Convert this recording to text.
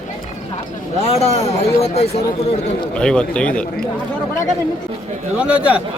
ಬೇಡ, 55,000 ಕೂಡ ಹಿಡ್ಕೊಂಡು. 55.